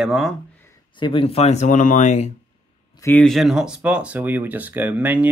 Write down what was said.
See if we can find some one of my Fusion hotspots. So we would just go menu.